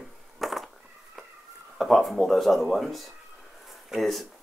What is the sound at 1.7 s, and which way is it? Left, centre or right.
Speech, centre.